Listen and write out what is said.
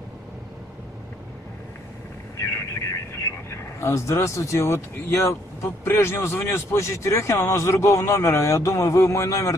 Дежурный Сергей, слушаю вас. Здравствуйте, вот я по-прежнему звоню с площади Терехина, но с другого номера. Я думаю, вы мой номер.